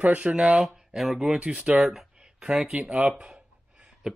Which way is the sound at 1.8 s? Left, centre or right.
Centre.